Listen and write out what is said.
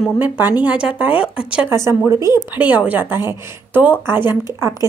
मुंह में पानी आ जाता है, अच्छा खासा मूड भी बढ़िया हो जाता है। तो आज हम आपके